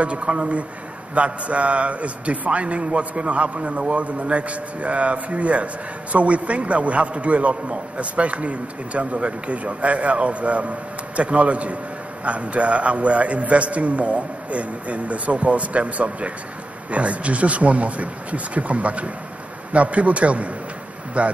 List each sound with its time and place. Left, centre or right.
0.0 s a man's voice: right